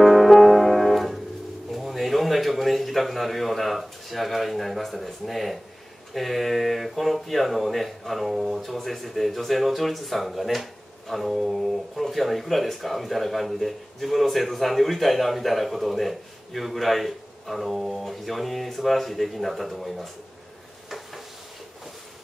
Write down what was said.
もうね、いろんな曲ね、弾きたくなるような仕上がりになりましたですね。このピアノをね、調整してて、女性の調律師さんがね、このピアノいくらですかみたいな感じで、自分の生徒さんに売りたいなみたいなことをね、言うぐらい、非常に素晴らしい出来になったと思います。